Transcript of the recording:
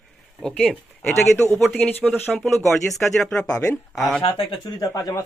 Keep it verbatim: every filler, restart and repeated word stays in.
ওকে, এটা কিন্তু উপর থেকে নিচ পর্যন্ত সম্পূর্ণ গর্জিয়াস কাজের আপনারা পাবেন। আর আর সাথে একটা চুড়িদার পাজামা।